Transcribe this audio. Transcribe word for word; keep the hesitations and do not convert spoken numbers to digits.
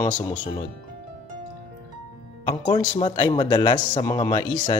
Mga sumusunod. Ang corn smut ay madalas sa mga maisan.